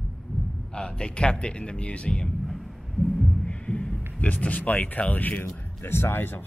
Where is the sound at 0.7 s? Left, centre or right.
Centre.